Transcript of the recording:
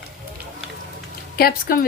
Capsicum.